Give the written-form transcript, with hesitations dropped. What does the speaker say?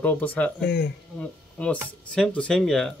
Bwsa, omo same to same ya.